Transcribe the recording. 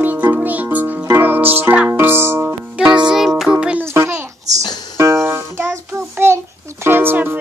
Leaps, road stops. Doesn't poop in his pants. Does poop in his pants.